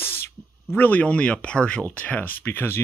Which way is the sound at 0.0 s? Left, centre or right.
Left.